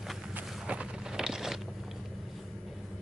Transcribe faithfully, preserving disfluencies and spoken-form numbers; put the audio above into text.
(no speech)